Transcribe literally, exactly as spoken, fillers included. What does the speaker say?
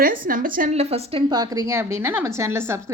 Friends, நம்ம சேனலில் first time பார்க்குறீங்க அப்படின்னா நம்ம சேனலை சப்ஸ்கிரைப்.